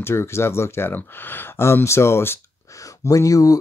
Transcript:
Through because I've looked at them. So when you